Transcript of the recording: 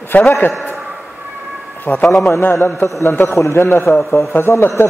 فبكت، فطالما أنها لن تدخل الجنة فظلت تبكي.